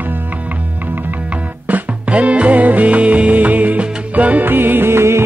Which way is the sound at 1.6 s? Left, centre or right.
Right.